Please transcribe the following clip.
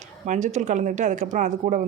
மஞ்சத்தூள் கலந்துட்டு அதுக்கப்புறம் அது கூட.